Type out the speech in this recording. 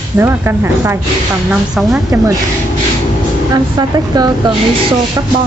Nếu mà canh hạ tay tầm 5-6H cho mình. Alpha Taker cần ISO carbon.